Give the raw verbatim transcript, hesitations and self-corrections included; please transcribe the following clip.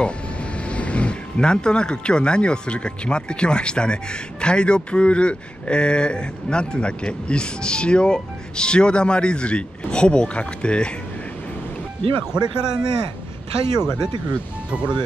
うん、なんとなく今日何をするか決まってきましたね。タイドプール、えー、なんていうんだっけ、塩、潮だまり釣り、ほぼ確定。今これからね、太陽が出てくるところで。